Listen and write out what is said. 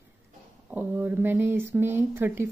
और मैंने इसमें 34।